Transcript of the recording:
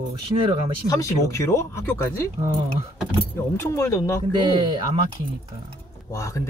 시내로 가면 16km. 35km? 학교까지? 어. 야, 엄청 멀다, 누나 학교. 근데 안 막히니까. 와, 근데.